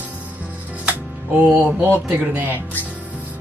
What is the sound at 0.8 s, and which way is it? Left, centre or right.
Speech, centre.